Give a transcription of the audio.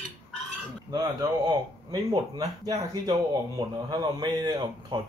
เราอาจจะเอาออกไม่หมดนะ ยากที่จะเอาออกหมดนะถ้าเราไม่ได้เอาถอด